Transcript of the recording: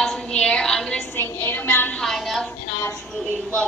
Jasmine here. I'm going to sing Ain't No Mountain High Enough, and I absolutely love